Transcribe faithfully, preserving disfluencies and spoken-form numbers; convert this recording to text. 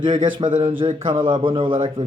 Videoya geçmeden önce kanala abone olarak ve